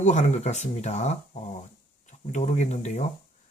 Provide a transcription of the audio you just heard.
하는 것 같습니다. 조금 더 오르겠는데요.